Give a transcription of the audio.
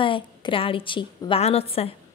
Králičí Vánoce.